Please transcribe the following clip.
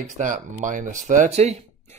Makes that minus 30.